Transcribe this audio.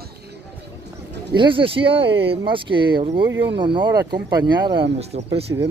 Y les decía, más que orgullo, un honor acompañar a nuestro presidente.